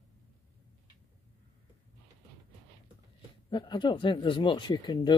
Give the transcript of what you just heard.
I don't think there's much you can do